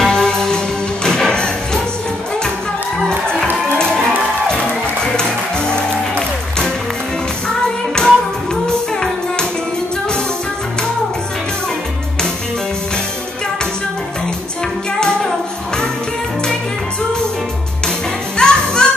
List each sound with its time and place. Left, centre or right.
0.0 s music: centre
3.7 s music: centre
5.0 s music: centre
7.4 s music: left
18.4 s music: centre